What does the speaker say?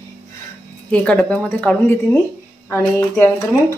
हे एका डब्यामध्ये काढून घेते मी आणि त्यानंतर मग.